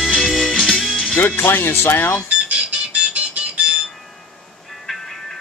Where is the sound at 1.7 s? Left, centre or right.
Left.